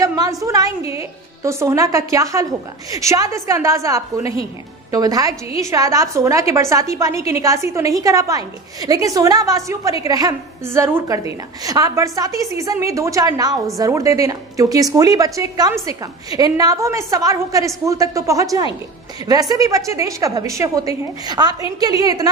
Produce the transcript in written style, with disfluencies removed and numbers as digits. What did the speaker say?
जब मानसून आएंगे तो सोहना का क्या हाल होगा, शायद इसका अंदाजा आपको नहीं है। तो विधायक जी, शायद आप सोहना के बरसाती पानी की निकासी तो नहीं करा पाएंगे, लेकिन सोहना वासियों पर एक रहम जरूर कर देना। आप बरसाती सीजन में 2-4 नाव जरूर दे देना, क्योंकि स्कूली बच्चे कम से कम इन नावों में सवार होकर स्कूल तक तो पहुंच जाएंगे। वैसे भी बच्चे देश का भविष्य होते हैं, आप इनके लिए इतना